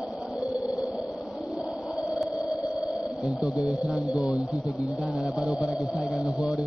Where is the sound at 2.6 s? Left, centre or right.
Left.